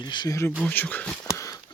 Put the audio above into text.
Більший грибочок.